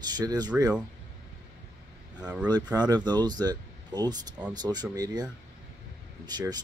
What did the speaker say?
Shit is real. And I'm really proud of those that post on social media and share.